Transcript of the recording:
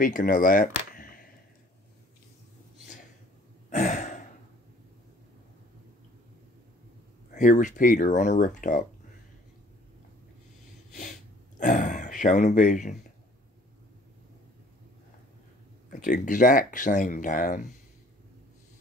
Speaking of that, here was Peter on a rooftop, shown a vision. At the exact same time,